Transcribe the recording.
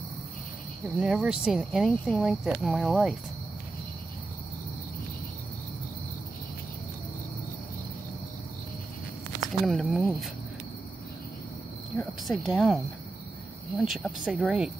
I've never seen anything like that in my life. Let's get him to move. You're upside down. I want you upside right.